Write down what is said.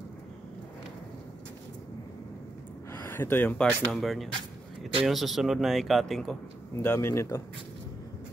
Ito yung part number niya. Ito yung susunod na i-cutting ko. Ang dami nito.